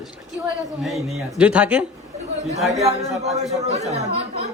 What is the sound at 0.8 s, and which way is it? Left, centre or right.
A man's voice, centre.